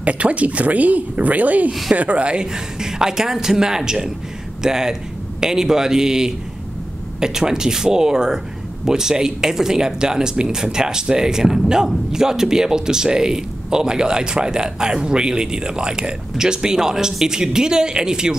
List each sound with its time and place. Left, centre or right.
0.0 s a woman's voice: right
1.7 s speech: centre
2.0 s speech: right; by 18.3 s centre